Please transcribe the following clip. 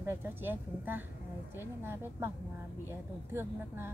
Đẹp cho chị em chúng ta, chữa những vết bỏng bị tổn thương nước.